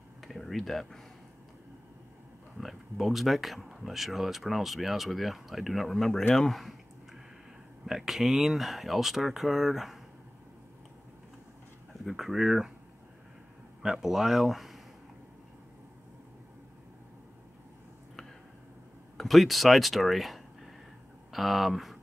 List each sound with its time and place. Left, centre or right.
0.2 s speech: centre
2.5 s speech: centre
7.8 s speech: centre
11.9 s speech: centre
13.8 s speech: centre
19.1 s speech: centre